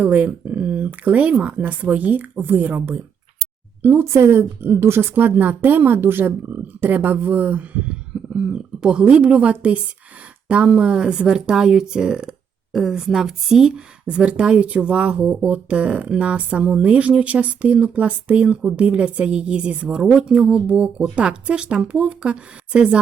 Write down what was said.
Клейма на свої вироби. Ну, це дуже складна тема, дуже треба поглиблюватись. Там звертають знавці, звертають увагу от на саму нижню частину пластинку, дивляться її зі зворотнього боку. Так, це штамповка, це